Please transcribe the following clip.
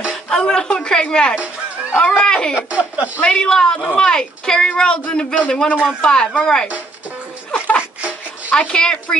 A little Craig Mack. All right. Lady Law on the mic. Kerry Rhodes in the building. 101.5. All right. I can't free.